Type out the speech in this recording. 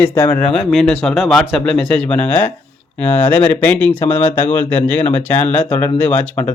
தேவைன்றவங்க மீண்டும் சொல்கிறேன், வாட்ஸ்அப்பில் மெசேஜ் பண்ணுங்கள். அதே மாதிரி பெயிண்டிங் சம்மந்தமாக தகவல் தெரிஞ்சுக்க நம்ம சேனலை தொடர்ந்து வாட்ச் பண்ணுறது.